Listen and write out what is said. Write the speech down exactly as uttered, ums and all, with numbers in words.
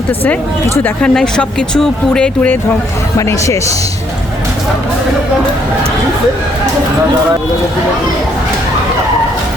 চলতেছে, কিছু দেখার নাই, সব কিছু পুড়ে টুড়ে মানে শেষ।